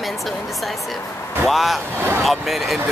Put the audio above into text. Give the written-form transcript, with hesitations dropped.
Men so indecisive? Why are men indecisive?